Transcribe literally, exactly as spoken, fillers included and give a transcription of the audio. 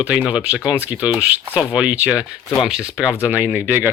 Proteinowe przekąski, to już co wolicie, co wam się sprawdza na innych biegach.